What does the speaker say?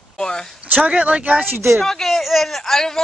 Chug it like Ashley did. Chug it and I